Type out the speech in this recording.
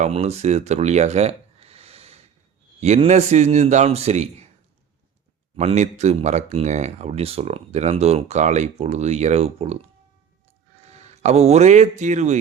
செய்த தருளியாக என்ன செஞ்சிருந்தாலும் சரி மன்னித்து மறக்குங்க அப்படின்னு சொல்லணும். தினந்தோறும் காலை பொழுது, இரவு பொழுது. அப்போ ஒரே தீர்வு.